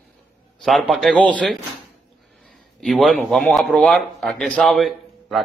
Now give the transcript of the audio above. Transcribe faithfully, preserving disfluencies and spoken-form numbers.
Sal pa' que goce. Y bueno, vamos a probar a qué sabe.